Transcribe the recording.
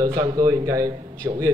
上各位应该9月。